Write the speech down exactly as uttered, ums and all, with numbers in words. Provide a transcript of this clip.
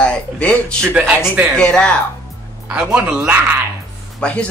Like, bitch, To the I need to extent. Get out. I want to live. But here's